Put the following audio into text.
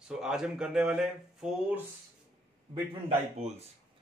सो आज हम करने वाले हैं force between dipoles.